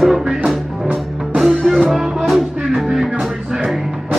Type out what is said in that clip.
Groupies who do almost anything that we say.